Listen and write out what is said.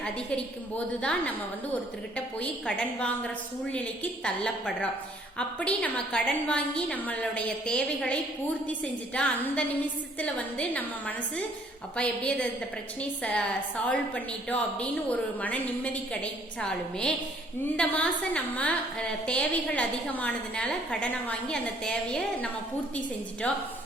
அதிகரிக்கும் போது தான் நம்ம வந்து ஒருத்தர்கிட்ட போய் கடன் வாங்குற சூழ்நிலைக்கு தள்ளப்படுறோம். அப்படி நம்ம கடன் வாங்கி நம்மளுடைய தேவைகளை பூர்த்தி செஞ்சுட்டா அந்த நிமிஷத்துல வந்து நம்ம மனசு அப்பா எப்படி இந்த பிரச்சனையை சால்வ் பண்ணிட்டோம் அப்படின்னு ஒரு மன நிம்மதி கிடைச்சாலுமே, இந்த மாசம் நம்ம தேவைகள் அதிகமானதுனால கடனை வாங்கி அந்த தேவையை நம்ம பூர்த்தி செஞ்சிட்டோம்.